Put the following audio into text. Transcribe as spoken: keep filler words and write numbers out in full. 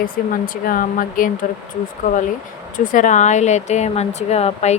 వేసి మంచిగా మగ్గేంత వరకు చూసుకోవాలి. చూసారా, ఆయిల్ అయితే మంచిగా పైకి.